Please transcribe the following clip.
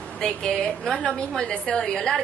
De que no es lo mismo el deseo de violar.